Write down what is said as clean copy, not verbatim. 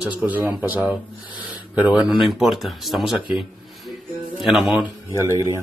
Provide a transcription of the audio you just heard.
Muchas cosas han pasado, pero bueno, no importa, estamos aquí en amor y alegría.